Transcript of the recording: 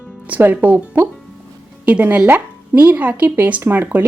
ಸ್ವಲ್ಪ ಉಪ್ಪು. ಇದನ್ನೆಲ್ಲ ನೀರು ಹಾಕಿ ಪೇಸ್ಟ್ ಮಾಡ್ಕೊಳ್ಳಿ.